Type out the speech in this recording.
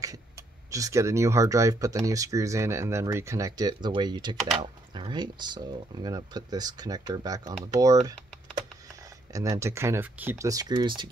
Just get a new hard drive, put the new screws in, and then reconnect it the way you took it out. Alright, so I'm gonna put this connector back on the board. And then to kind of keep the screws together,